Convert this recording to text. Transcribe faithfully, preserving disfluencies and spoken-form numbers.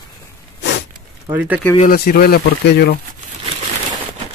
Ahorita que vio la ciruela, ¿por qué lloró?